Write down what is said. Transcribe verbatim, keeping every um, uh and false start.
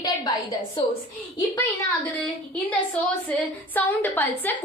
By the source. இப்போ என்ன ஆகுது? இந்த சோர்ஸ் சவுண்ட் பல்ஸ.